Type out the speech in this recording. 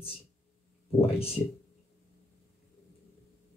Pou Ayisyen.